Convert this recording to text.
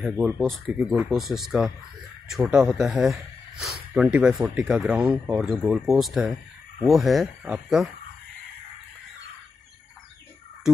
है goal post, क्योंकि goal post इसका छोटा होता है, 20 बाई 40 का ग्राउंड, और जो गोल पोस्ट है वो है आपका।